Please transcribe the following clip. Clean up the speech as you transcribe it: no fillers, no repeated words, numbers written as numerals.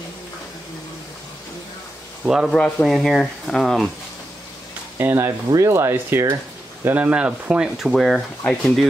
A lot of broccoli in here. And I've realized here that I'm at a point to where I can do